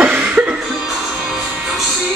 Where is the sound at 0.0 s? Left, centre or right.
Centre.